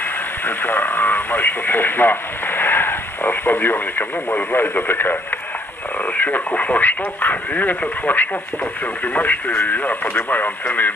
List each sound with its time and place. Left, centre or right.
0.4 s speech: left
6.1 s speech: left
6.5 s speech: left